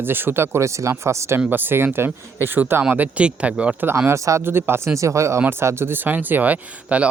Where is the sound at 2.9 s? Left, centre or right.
Right.